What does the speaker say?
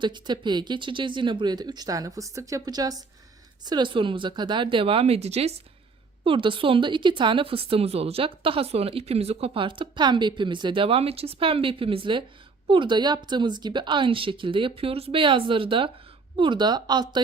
Buradaki tepeye geçeceğiz. Yine buraya da 3 tane fıstık yapacağız. Sıra sonumuza kadar devam edeceğiz. Burada sonda 2 tane fıstığımız olacak. Daha sonra ipimizi kopartıp pembe ipimizle devam edeceğiz. Pembe ipimizle burada yaptığımız gibi aynı şekilde yapıyoruz. Beyazları da burada altta.